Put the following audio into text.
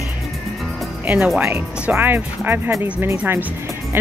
And the white. So I've had these many times. And